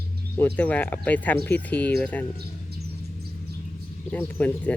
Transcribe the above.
โอ้แต่ว่าเอาไปทำพิธีว่าซั่น นั่นเพิ่นจะ